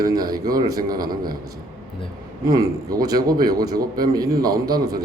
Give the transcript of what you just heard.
되느냐 이걸 생각하는 거야, 그지? 네. 요거 제곱에 요거 제곱 빼면 1 나온다는 소리.